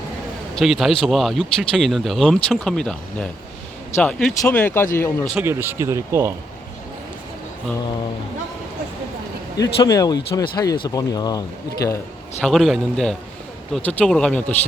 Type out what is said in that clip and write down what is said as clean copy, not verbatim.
저기 다이소가 6, 7층에 있는데 엄청 큽니다. 네. 자, 1초매까지 오늘 소개를 시켜드렸고, 1초매하고 2초매 사이에서 보면 이렇게 사거리가 있는데 또 저쪽으로 가면 또